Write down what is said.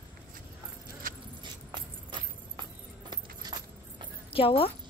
क्या हुआ?